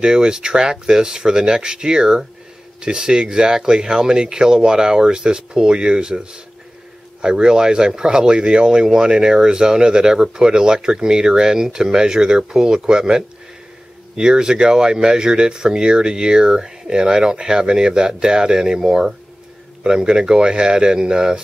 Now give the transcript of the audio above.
Do is track this for the next year to see exactly how many kilowatt hours this pool uses. I realize I'm probably the only one in Arizona that ever put electric meter in to measure their pool equipment. Years ago I measured it from year to year, and I don't have any of that data anymore. But I'm going to go ahead and